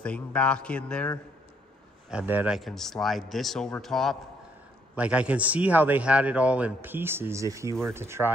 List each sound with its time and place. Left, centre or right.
0.0 s a man's voice: centre